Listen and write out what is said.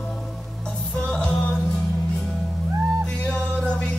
Afa.